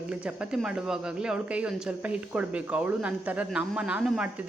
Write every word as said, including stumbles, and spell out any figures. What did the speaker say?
ಚಪಾತಿ ಮಾಡುವಾಗಲಿ ಅವಳ ಕೈಗೆ ಒಂದು ಸ್ವಲ್ಪ ಹಿಟ್ಟು ಕೊಡಬೇಕು. ಅವಳು ನನ್ನ ಥರ ನಮ್ಮ ನಾನು ಮಾಡ್ತಿದ್ದೆ.